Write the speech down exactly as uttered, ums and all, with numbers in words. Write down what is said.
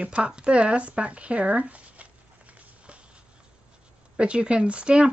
You pop this back here, but you can stamp.